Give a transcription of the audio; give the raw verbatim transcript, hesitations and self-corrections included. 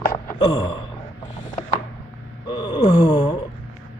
Oh. Oh.